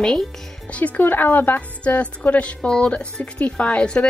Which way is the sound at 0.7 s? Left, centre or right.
Left.